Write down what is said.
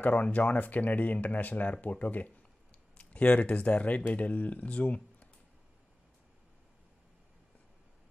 On John F. Kennedy International Airport. Okay, here it is there, right? Wait, I'll zoom.